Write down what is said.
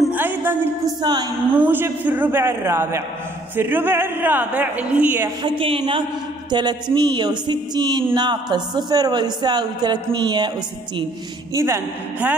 أيضا ال cosine موجب في الربع الرابع. في الربع الرابع اللي هي حكينا 360 ناقص 0 ويساوي 360. إذا.